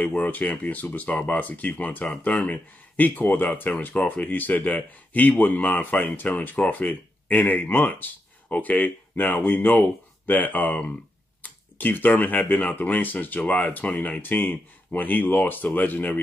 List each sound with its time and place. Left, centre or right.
0.0 s speech: left